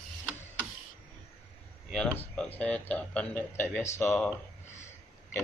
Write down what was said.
Yalah, sebab saya tak pandai, tak biasa pakai.